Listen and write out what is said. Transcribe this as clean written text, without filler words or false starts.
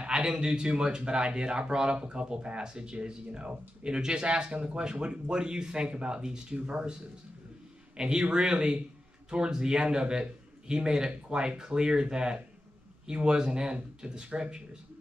I didn't do too much, but I did. I brought up a couple passages, you know, just asking the question, what do you think about these two verses? And he really, towards the end of it, he made it quite clear that he wasn't into the scriptures.